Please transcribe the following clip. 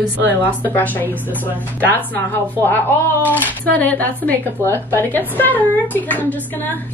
Well, I lost the brush I used this with. That's not helpful at all. That's about it. That's the makeup look, but it gets better because I'm just gonna